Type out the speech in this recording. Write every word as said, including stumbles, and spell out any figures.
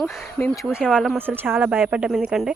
మేము చూసేవాళ్ళం. అసలు చాలా భయపడ్డాం, ఎందుకంటే.